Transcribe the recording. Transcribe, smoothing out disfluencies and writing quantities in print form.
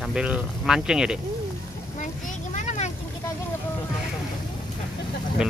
Sambil mancing ya, Dek? Mancing gimana mancing, kita aja nggak bawa alat. Sambil.